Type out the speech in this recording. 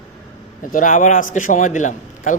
তোরা আবার আজকে সময় দিলাম, কাল।